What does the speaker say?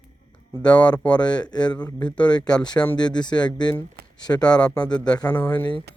দেওয়ার পরে এর ভিতরে ক্যালসিয়াম দিয়ে দিছি একদিন, সেটা আর আপনাদের দেখানো হয়নি।